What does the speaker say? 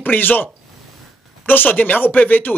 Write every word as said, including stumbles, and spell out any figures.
Prison. Do sɔ de mi axɔ P V to.